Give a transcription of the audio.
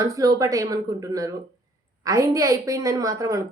మనసు లోపట ఏమనుకుంటున్నారు? అయింది అయిపోయిందని మాత్రం.